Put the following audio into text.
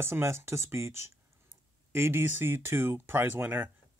SMS to speech ADC2 prize winner.